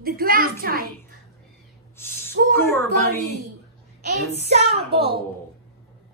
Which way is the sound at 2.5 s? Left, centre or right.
Centre.